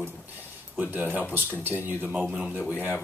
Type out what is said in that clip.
Would help us continue the momentum that we have.